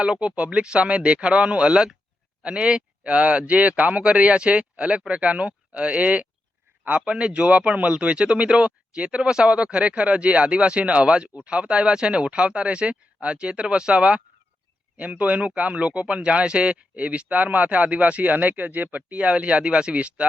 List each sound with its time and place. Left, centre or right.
0.0 s speech: right